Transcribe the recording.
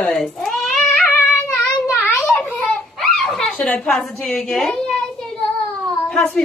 Should I pass it to you again? Pass me.